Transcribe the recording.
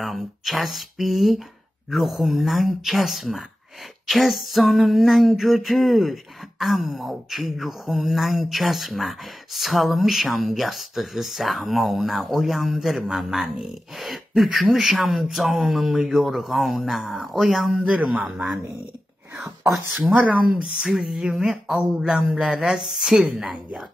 کسبی یوخومدان کسمه. کس جانیمدان گؤتور، اما کی یوخومدان کسمه. سالمیشام یاستیغی سهمانه، اویاندیرما منی. بوکموشم جانیمی یورغانا، اویاندیرما منی. آچمارام سرّیمی عالملره، سرله یات.